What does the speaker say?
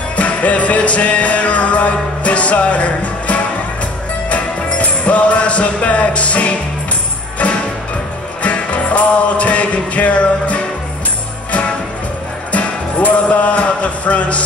If it's in right beside her, well, that's the back seat, all taken care of. What about the front?